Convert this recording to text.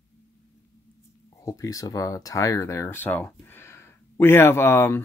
Whole piece of a tire there. So we have